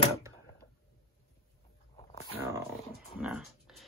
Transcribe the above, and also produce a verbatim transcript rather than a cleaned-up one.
Up. Oh, no.